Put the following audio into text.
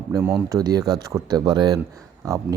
আপনি মন্ত্র দিয়ে কাজ করতে পারেন, আপনি।